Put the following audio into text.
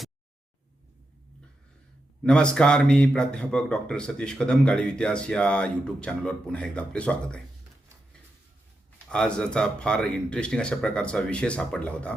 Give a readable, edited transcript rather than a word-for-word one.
नमस्कार, मी प्राध्यापक डॉक्टर सतीश कदम, गाळीव इतिहास या यूट्यूब चॅनलवर पुन्हा एकदा आपले स्वागत आहे. आजचा फार इंटरेस्टिंग अशा प्रकारचा विषय सापडला होता.